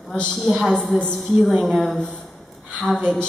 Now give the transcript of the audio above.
Well, she has this feeling of having,